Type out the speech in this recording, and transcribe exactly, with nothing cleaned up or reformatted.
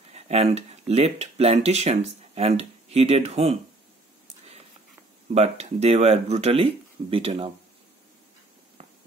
And left plantations and headed home. But they were brutally beaten up.